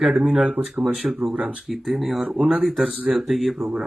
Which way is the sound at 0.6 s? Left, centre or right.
Right.